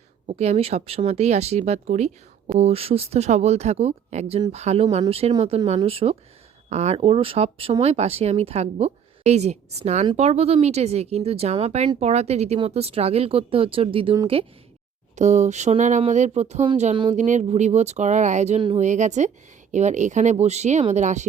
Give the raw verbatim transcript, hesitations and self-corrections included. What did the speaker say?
ওকে আমি সবসময়তেই আশীর্বাদ করি, ও সুস্থ সবল থাকুক, একজন ভালো মানুষের মতন মানুষ হোক, আর ওরও সব সময় পাশে আমি থাকবো। এই যে স্নান পর্ব তো মিটেছে, কিন্তু জামা প্যান্ট পরাতে রীতিমতো স্ট্রাগল করতে হচ্ছে ওর দিদুনকে। তো সোনার আমাদের প্রথম জন্মদিনের ভুড়িভোজ করার আয়োজন হয়ে গেছে। এবার এখানে বসিয়ে আমাদের আশীর্বাদ।